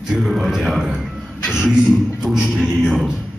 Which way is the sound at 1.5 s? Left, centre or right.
Centre.